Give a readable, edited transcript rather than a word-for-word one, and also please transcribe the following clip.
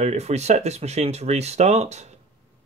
If we set this machine to restart,